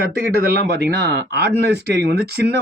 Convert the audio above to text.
கற்றுக்கிட்டதெல்லாம் பார்த்தீங்கன்னா ordinary steering வந்து சின்ன